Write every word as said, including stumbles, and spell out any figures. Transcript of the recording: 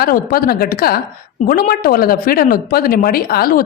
ಉತ್ಪಾದನಾ ಘಟಕ ಗುಣಮಟ್ಟವಲ್ಲದ ಫೀಡನ್ನು ಉತ್ಪಾದನೆ ಮಾಡಿ ಹಾಲು.